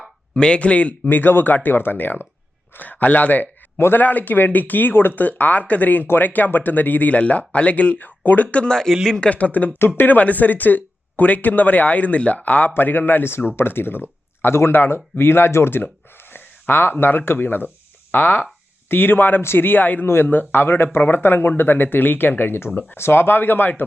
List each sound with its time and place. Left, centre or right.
0.3 s speech: left
1.0 s speech: left
2.7 s speech: left
8.7 s a man's voice: centre
9.3 s speech: left